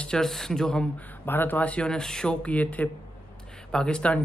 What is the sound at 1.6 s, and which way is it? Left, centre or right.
Speech, left.